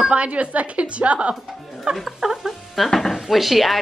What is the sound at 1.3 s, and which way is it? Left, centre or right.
Music, centre.